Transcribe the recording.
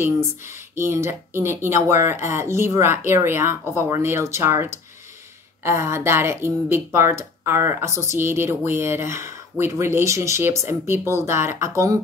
In our Libra area of our natal chart that in big part are associated with relationships and people that accompany.